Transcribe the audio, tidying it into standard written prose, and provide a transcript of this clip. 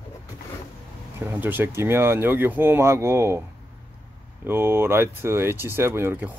한쪽 제끼면 여기 홈하고 요 라이트 H7 이렇게.